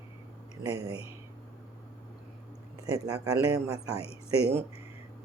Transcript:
เลย เสร็จแล้วก็เริ่มมาใส่ซึ้ง